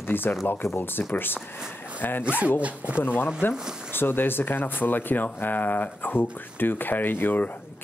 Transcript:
These are lockable zippers, and if you open one of them, so there's a kind of like, you know, hook to carry your